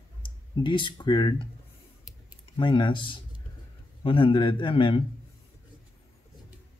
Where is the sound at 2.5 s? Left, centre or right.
Centre.